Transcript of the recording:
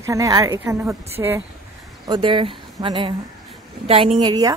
এখানে আর এখানে হচ্ছে ওদের মানে ডাইনিং এরিয়া।